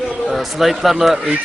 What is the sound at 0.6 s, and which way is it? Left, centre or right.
Speech, centre.